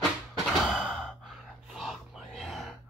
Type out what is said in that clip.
Fuck my hair.